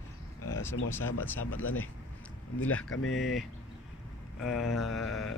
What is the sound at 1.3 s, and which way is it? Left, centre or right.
Speech, left.